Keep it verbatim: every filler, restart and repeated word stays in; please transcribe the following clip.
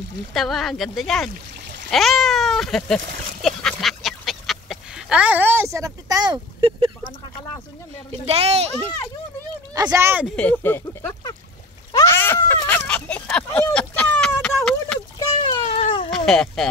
Tawa, ganda yan. Ah! Ah, ah, sarap ito. Baka nakakalason yan. Meron Hindi. Ah, ayun, ayun, ayun. Asan? Ah! Ayun ka! Nahulog ka!